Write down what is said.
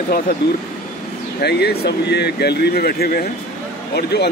थोड़ा सा दूर है ये सब, ये गैलरी में बैठे हुए हैं और जो।